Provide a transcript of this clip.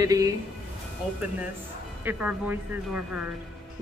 Openness. If our voices were heard.